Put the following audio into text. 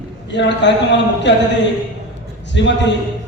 ఈనాటి కార్యక్రమాల ముఖ్య అతిథి శ్రీమతి.